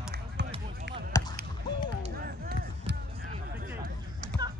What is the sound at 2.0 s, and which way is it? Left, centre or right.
Music, right.